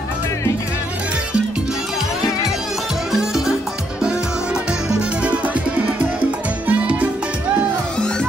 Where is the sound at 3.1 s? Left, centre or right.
Centre.